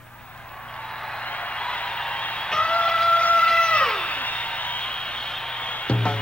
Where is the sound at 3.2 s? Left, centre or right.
Centre.